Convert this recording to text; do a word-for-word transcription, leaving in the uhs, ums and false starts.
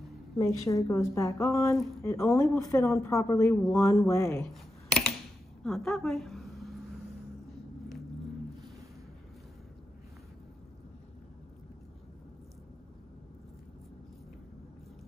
Make sure it goes back on. It only will fit on properly one way, not that way.